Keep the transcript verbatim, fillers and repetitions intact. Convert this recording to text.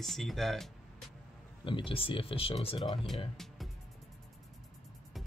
See that? Let me just see if it shows it on here.